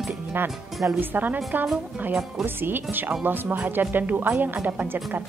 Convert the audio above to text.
Keinginan. Melalui sarana kalung ayat kursi, insya Allah semua hajat dan doa yang Anda panjatkan.